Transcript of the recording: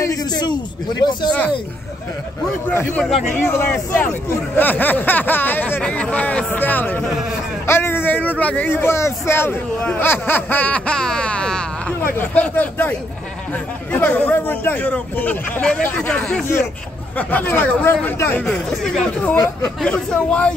Nigga the shoes when he What's your name? You look like an evil ass salad. I said an evil ass salad. That nigga say he look like an evil ass salad. You like a fucked up dyke. You like a Reverend Dyke. Man, that nigga got this here. That nigga like a Reverend Dyke. This nigga went to Hawaii. He went to Hawaii.